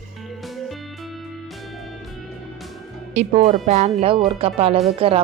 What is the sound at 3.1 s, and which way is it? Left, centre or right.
A woman's voice, right.